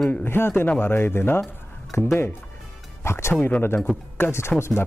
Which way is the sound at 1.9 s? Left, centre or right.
Left.